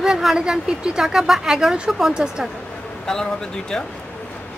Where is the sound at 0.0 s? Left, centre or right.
Centre.